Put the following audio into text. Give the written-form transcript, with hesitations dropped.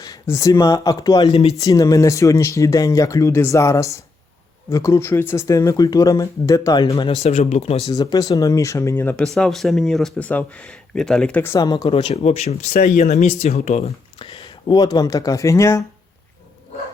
З всіма актуальними цінами на сьогоднішній день, як люди зараз викручуються з тими культурами. Детально, у мене все вже в блокноті записано. Міша мені написав, все мені розписав. Віталік так само, коротше. В общем, все є на місці, готове. От вам така фігня.